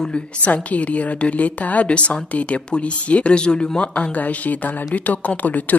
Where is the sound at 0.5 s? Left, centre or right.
Left.